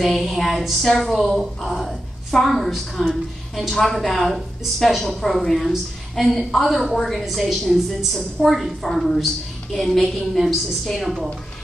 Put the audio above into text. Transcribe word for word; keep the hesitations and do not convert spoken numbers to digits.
They had several uh, farmers come and talk about special programs and other organizations that supported farmers in making them sustainable.